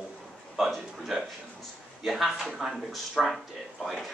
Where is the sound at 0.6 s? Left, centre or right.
Centre.